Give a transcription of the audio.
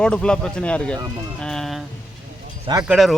Road ஃபுல்லாக பிரச்சனையாக இருக்குது. ஆமாங்க. சாக்கடை.